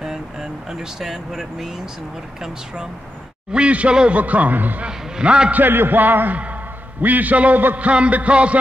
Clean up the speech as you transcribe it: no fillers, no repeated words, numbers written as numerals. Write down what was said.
And understand what it means and what it comes from. We shall overcome. And I tell you why. We shall overcome because